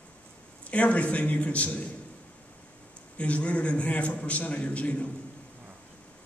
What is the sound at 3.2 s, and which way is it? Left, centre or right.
A man's voice, left.